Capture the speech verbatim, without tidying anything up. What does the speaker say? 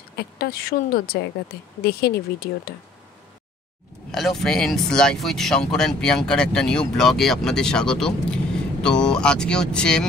একটা সুন্দর জায়গাতে। দেখে নি ভিডিওটা। Hello friends, life with Shankar and প্রিয়াঙ্কার একটা নিউ ব্লগে আপনাদের স্বাগত। তো আজকে হচ্ছে